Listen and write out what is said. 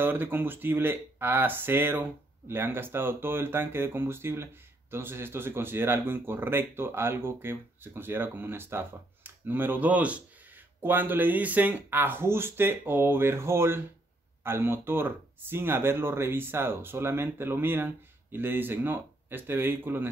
De combustible a cero, le han gastado todo el tanque de combustible. Entonces esto se considera algo incorrecto, algo que se considera como una estafa. Número 2, cuando le dicen ajuste o overhaul al motor sin haberlo revisado, solamente lo miran y le dicen: no, este vehículo.